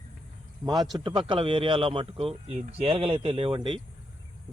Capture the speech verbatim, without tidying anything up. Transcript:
మా చుట్టుపక్కల ఏరియాలో మటుకు ఈ జీలగలు అయితే లేవండి.